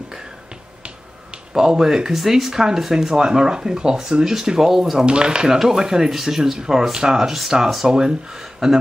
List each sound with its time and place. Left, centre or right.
1.5 s speech: centre
5.0 s speech: right; by 8.8 s centre